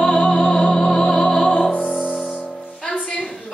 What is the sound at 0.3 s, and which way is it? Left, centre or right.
Music, centre.